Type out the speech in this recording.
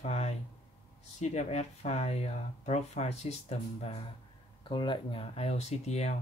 File, sysfs file profile system và câu lệnh IOCTL.